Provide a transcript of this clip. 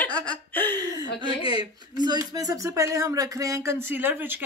Okay, so इसमें सबसे पहले हम रख रहे हैं कंसीलर, which.